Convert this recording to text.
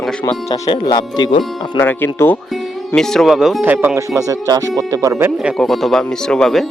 পাঙ্গাস মাছ চাষে লাভ দ্বিগুণ। আপনারা কিন্তু মিশ্রভাবেও থাই পাঙ্গাস মাছের চাষ করতে পারবেন, একক অথবা মিশ্রভাবে।